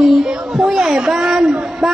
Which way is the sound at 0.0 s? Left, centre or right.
Centre.